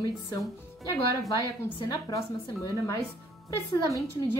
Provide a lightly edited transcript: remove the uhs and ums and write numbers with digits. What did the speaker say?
Edição e agora vai acontecer na próxima semana, mais precisamente no dia